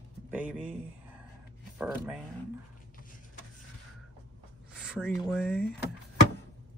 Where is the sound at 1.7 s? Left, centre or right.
Centre.